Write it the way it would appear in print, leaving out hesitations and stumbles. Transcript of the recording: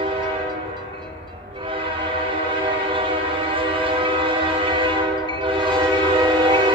(no speech)